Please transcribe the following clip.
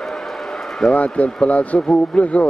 Davanti al Palazzo Pubblico.